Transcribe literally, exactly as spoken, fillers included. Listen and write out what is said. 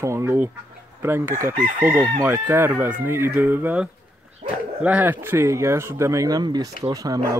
Hasonló prankeket is fogok majd tervezni idővel. Lehetséges, de még nem biztos, mert már.